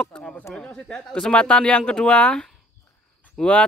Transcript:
Kesempatan yang kedua buat.